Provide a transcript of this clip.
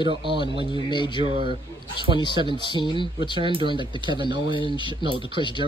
Later on, when you made your 2017 return during like the Kevin Owens, no, the Chris Jericho.